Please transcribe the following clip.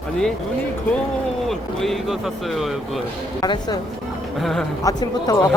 아니, 유니콘! 뭐 이거 샀어요, 여러분. 잘했어요. 아침부터.